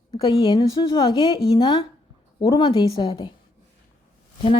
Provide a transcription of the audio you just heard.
그러니까 이 n은 순수하게 2나 5로만 돼 있어야 돼. 되나요?